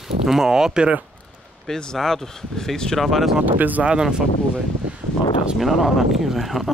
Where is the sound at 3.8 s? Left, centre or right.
Right.